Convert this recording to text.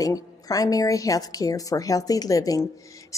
Primary health care for healthy living.